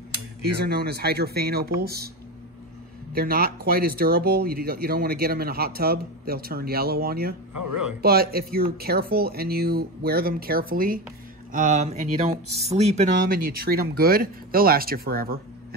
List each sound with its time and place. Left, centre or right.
0.6 s speech: right
3.1 s speech: right